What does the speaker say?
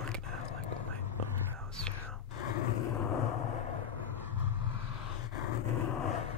Not gonna have like my own house, you know?